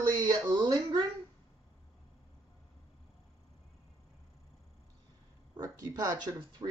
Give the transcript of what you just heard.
Lindgren. Rookie patch out of 3.